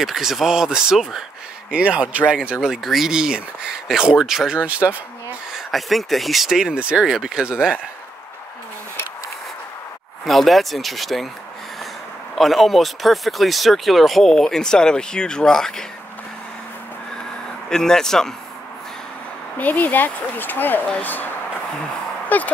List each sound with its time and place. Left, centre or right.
0.0 s speech: centre
1.7 s speech: right
2.7 s speech: centre
4.6 s speech: right
5.5 s speech: centre
6.7 s speech: centre
7.1 s speech: centre
10.2 s speech: centre
12.4 s speech: centre
17.6 s speech: centre
19.6 s speech: left
22.3 s speech: left